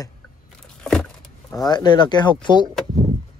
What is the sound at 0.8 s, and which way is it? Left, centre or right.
Vehicle, centre.